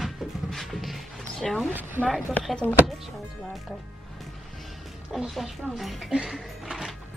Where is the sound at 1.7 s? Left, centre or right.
Right.